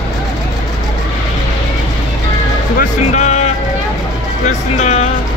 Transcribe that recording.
수고하셨습니다. 수고하셨습니다.